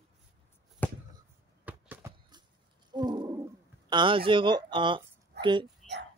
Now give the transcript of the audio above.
1 0 1 P.